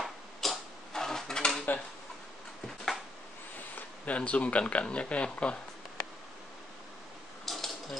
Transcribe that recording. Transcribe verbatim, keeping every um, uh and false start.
Đây. Để anh zoom cận cảnh cho các em coi. Đây.